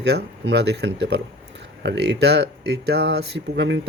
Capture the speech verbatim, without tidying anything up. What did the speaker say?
তোমরা দেখে নিতে পারো। আর এটা এটা সি প্রোগ্রামিং।